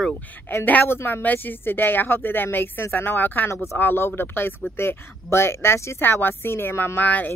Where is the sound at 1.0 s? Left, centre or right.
Left.